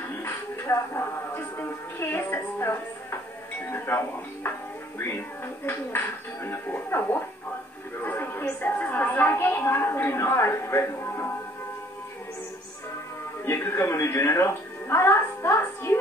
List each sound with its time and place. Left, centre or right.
0.1 s a woman's voice: left
13.5 s speech: left